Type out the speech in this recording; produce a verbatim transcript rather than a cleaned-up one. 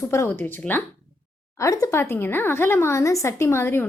சூப்பராக ஊற்றி வச்சுக்கலாம். அடுத்து பார்த்தீங்கன்னா அகலமான சட்டி மாதிரி.